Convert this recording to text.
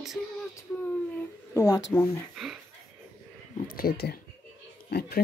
You want mommy? Okay then. My